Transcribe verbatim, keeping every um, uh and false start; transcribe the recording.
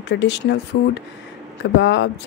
Traditional food, kebabs.